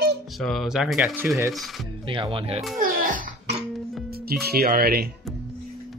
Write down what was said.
So Zachary got 2 hits. They got 1 hit. You cheat already.